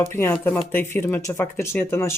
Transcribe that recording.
Opinia na temat tej firmy, czy faktycznie te nasiona.